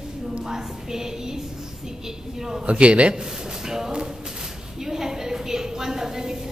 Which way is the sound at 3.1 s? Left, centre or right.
Centre.